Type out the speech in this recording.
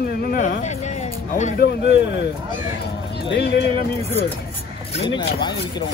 என்னன்னா அவர்கிட்ட வந்து டெய்லி டெய்லி எல்லாம் மீன் விற்றுருவாரு. வாங்கி விற்கிறவங்க.